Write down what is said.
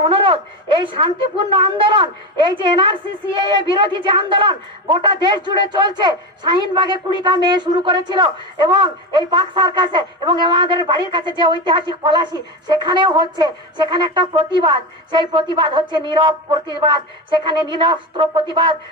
অনুরোধ, এই শান্তিপূর্ণ আন্দোলন, এই যে এনআরসি সিএএ বিরোধী যে আন্দোলন গোটা দেশ জুড়ে চলছে, শাহিনবাগে 20টা মেয়ে শুরু করেছিল এবং এই পার্ক সার্কাসে এবং আমাদের বাড়ির কাছে যে ঐতিহাসিক পলাশী সেখানেও হচ্ছে, সেখানে একটা প্রতিবাদ, সেই প্রতিবাদ হচ্ছে নীরব প্রতিবাদ, সেখানে নিরস্ত্র প্রতিবাদ।